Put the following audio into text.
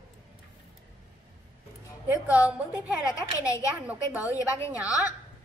Tiểu Cường, bước tiếp theo là cắt cây này ra thành một cây bự và ba cây nhỏ.